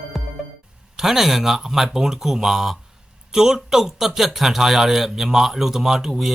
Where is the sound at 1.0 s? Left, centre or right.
Centre.